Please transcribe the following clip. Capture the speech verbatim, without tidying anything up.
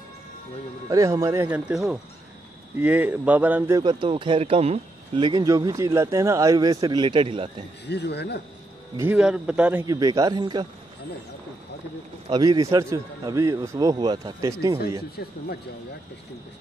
अरे हमारे यहाँ जानते हो, ये बाबा रामदेव का तो खैर कम, लेकिन जो भी चीज़ लाते हैं ना आयुर्वेद से रिलेटेड ही लाते हैं। घी जो है ना, घी यार बता रहे हैं कि बेकार है इनका। अभी रिसर्च अभी वो हुआ था, टेस्टिंग हुई है। मत जाओ यार, टेस्टिंग।